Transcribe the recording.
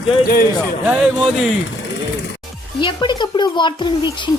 జై మోదీ. ఎప్పటికప్పుడు వార్తలను వీక్షించండి.